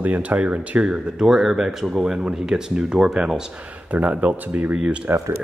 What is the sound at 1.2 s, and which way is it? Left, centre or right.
Speech, centre.